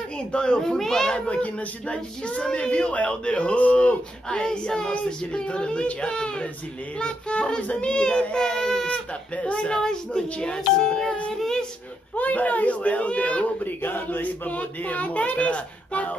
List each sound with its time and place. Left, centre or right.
0.3 s speech: centre
0.6 s speech: centre
7.8 s child singing: centre
8.8 s speech: left
9.8 s child singing: centre
11.3 s a sound: centre
12.2 s speech: left
13.8 s speech: left